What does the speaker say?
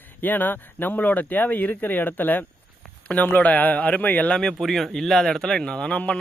ஏன்னா நம்மளோட தேவை இருக்கிற இடத்துல நம்மளோட அருமை எல்லாமே புரியும். இல்லாத இடத்துல என்னதான் நம்ம.